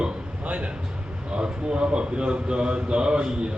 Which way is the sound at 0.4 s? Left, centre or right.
Right.